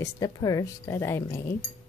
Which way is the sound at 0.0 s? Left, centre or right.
Centre.